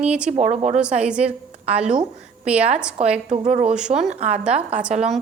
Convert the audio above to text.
নিয়েছি বড় বড় সাইজের আলু, পেঁয়াজ, কয়েক টুকরো রসুন, আদা, কাঁচা লঙ্কা।